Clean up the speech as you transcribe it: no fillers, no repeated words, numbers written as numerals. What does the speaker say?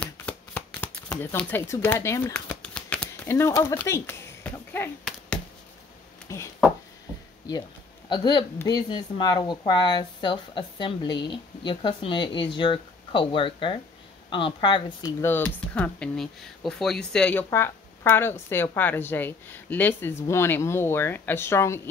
Just don't take too goddamn long. And don't overthink. Okay? Yeah. A good business model requires self-assembly. Your customer is your coworker. Privacy loves company. Before you sell your product, sell protege. Less is wanted more. A strong